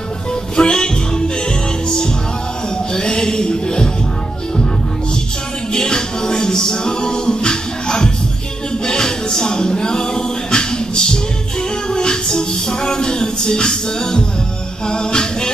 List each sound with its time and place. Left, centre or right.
0.6 s music: left
2.9 s a sound: left
5.7 s music: left
14.9 s a capella: left